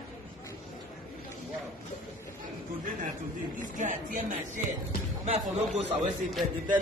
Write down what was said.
Today na today, this guy tear my shirt. My for no go Sawese bed, the bed.